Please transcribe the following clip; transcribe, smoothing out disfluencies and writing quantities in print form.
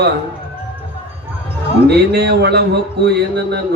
ನೀನೇ ಒಳ ಹೊಕ್ಕು ಏನನ್ನ.